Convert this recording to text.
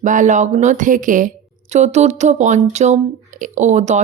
বা লগ্ন থেকে চতুর্থ, পঞ্চম ও